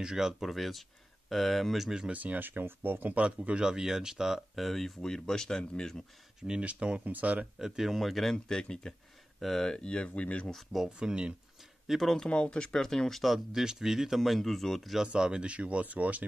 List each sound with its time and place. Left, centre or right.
0.0 s speech: centre
2.1 s speech: right
3.2 s speech: right
3.6 s speech: centre
6.4 s speech: right
7.5 s speech: centre; by 10.5 s left
10.5 s speech: centre
10.9 s speech: centre
11.9 s speech: centre
12.3 s speech: centre
13.5 s speech: centre
15.0 s speech: centre; by 16.3 s right